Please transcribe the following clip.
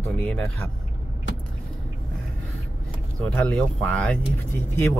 ตรงนี้นะครับ ส่วนถ้าเลี้ยวขวาที่ผม